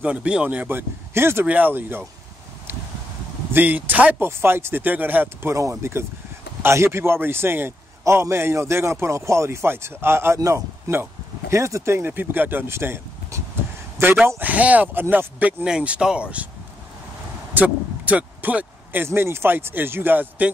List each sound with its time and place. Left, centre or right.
0.0 s speech: centre
3.5 s speech: right
5.5 s speech: right
14.2 s speech: right
17.6 s speech: right